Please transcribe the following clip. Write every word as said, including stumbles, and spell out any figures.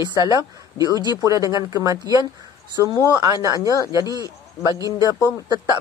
Salam diuji pula dengan kematian semua anaknya. Jadi baginda pun tetap.